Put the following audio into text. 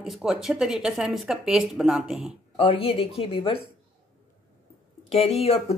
इसको अच्छे तरीके से हम इसका पेस्ट बनाते हैं। और ये देखिए व्यूअर्स, कैरी और।